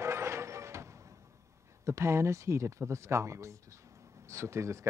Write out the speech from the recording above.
The pan is heated for the scallops. Saute the